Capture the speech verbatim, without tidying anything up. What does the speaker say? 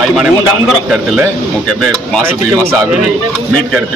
ଭାଇମାନେ ମୋତେ ଅନୁରୋଧ କରିଥିଲେ, ମୁଁ କେବେ ମାସ ଦୁଇ ମାସ ଆଗରୁ ମିଟ୍ କରିଥିଲି।